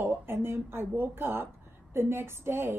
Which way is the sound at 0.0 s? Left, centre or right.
Right.